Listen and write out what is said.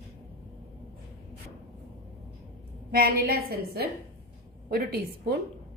Vanilla essence 1 teaspoon.